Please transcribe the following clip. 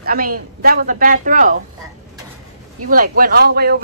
I mean, that was a bad throw. You went all the way over.